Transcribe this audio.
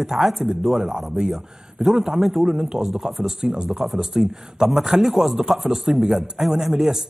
بتعاتب الدول العربية، بتقول انتوا عمالين تقولوا ان انتوا أصدقاء فلسطين أصدقاء فلسطين، طب ما تخليكوا أصدقاء فلسطين بجد. أيوه نعمل إيه؟